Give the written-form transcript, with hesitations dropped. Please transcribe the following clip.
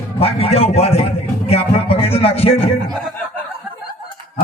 ભાઈ, બીજા ઉભા થઈ કે આપણે પગે તો લાગશે ને.